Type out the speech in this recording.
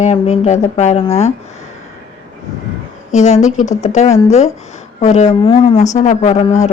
அப்படின்றத பாருங்கள். இது வந்து கிட்டத்தட்ட வந்து ஒரு 3 மசாலா போடுற மாதிரி.